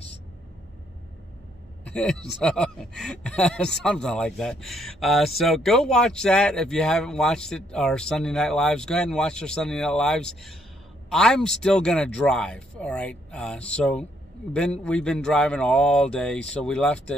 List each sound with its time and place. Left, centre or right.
1.9 s speech: centre